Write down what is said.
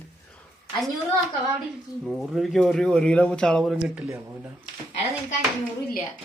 500 നോക്കാം, അവിടെ ഇരിക്കും. 100 രൂപയ്ക്ക് ഒരു കിലോ ചാള പോലും കിട്ടില്ല. അപ്പൊ പിന്നെ എടാ, നിനക്ക് 500 ഇല്ല.